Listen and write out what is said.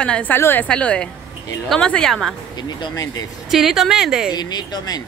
Salude, salude. ¿Cómo se llama? Chinito Méndez. Chinito Méndez. Chinito Méndez.